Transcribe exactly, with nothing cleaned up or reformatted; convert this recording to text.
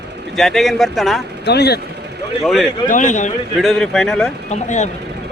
ಜಾತ್ರೆಗೇನು ಬರ್ತಣ? ಗೌಳಿ. ಗೌಳಿ. ಗೌಳಿ ಗೌಳಿ. ಬಿಡೋದ್ರಿ final? ತೊಂಬತ್ತೈದು.